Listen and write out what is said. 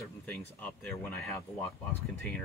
Certain things up there when I have the lockbox container.